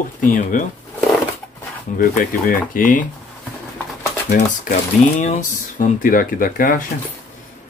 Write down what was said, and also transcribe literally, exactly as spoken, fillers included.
Curtinho, viu? Vamos ver o que é que vem aqui. Vem os cabinhos. Vamos tirar aqui da caixa.